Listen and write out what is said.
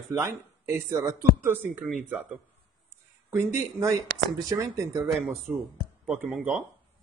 Offline e sarà tutto sincronizzato. Quindi noi semplicemente entreremo su Pokémon Go.